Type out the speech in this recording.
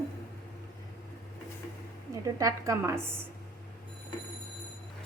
এটা টাটকা মাছ।